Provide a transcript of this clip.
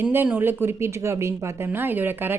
எந்த நூலில் குறிப்பிட்டிருக்கு அப்படின்னு பார்த்தோம்னா இதோட கரெக்ட்.